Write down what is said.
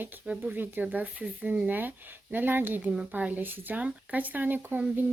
Ve bu videoda sizinle neler giydiğimi paylaşacağım. Kaç tane kombin